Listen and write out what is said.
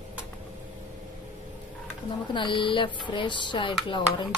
നമുക്ക് നല്ല ഫ്രഷ് ആയിട്ടുള്ള ഓറഞ്ച്.